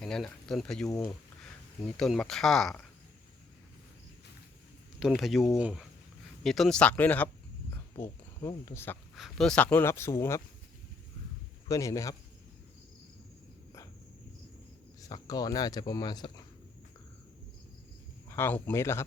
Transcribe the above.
อย่างนั้นอ่ะต้นพะยูงอันนี้ต้นมะค่า ต้นพะยูง มีต้นสักด้วยนะครับ ปลูกนู่นต้นสัก ต้นสักนู่นครับสูงครับ เพื่อนเห็นไหมครับ สักก็น่าจะประมาณสัก5-6 เมตรแล้วครับ